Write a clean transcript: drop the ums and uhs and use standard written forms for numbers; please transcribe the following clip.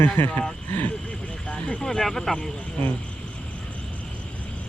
แล้วก็ต่ำ อืม